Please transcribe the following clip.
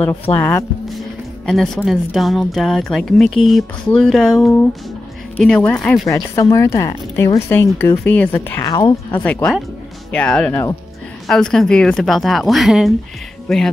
Little flap. And this one is Donald Duck, like Mickey, Pluto. You know what? I read somewhere that they were saying Goofy is a cow. I was like, what? Yeah, I don't know. I was confused about that one. We have